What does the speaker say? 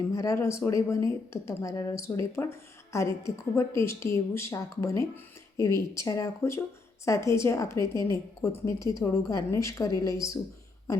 મારા રસોડે બને તો તમારા રસોડે પણ આ રીતે ખૂબ જ ટેસ્ટી એવું શાક બને એવી ઈચ્છા રાખું છું. સાથે જ આપણે તેને કોથમીરથી થોડું ગાર્નિશ કરી લઈશું. અને